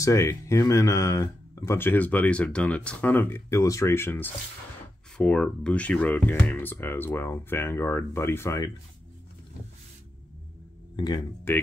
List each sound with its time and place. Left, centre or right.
0.0 s speech: centre
11.0 s speech: centre